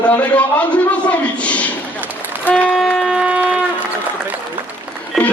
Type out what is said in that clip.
Centralnego Andrzej Wąsowicz. I